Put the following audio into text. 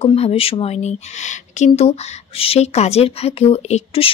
ভাবে সময় নেই, কিন্তু সেই কাজের ফাঁকেও একটু।